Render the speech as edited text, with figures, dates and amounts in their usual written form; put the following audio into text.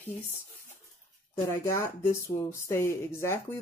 Piece that I got. This will stay exactly